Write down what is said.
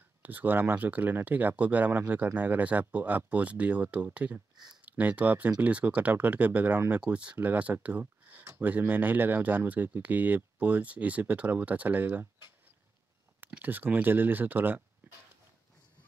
तो इसको आराम आराम से कर लेना, ठीक है। आपको भी आराम आराम से करना है अगर ऐसा आप पोज दिए हो तो, ठीक है। नहीं तो आप सिंपली इसको कटआउट करके बैकग्राउंड में कुछ लगा सकते हो। वैसे मैं नहीं लगाया हूँ जानबूझ के, क्योंकि ये पोज इसी पे थोड़ा बहुत अच्छा लगेगा। तो इसको मैं जल्दी जल्दी से थोड़ा।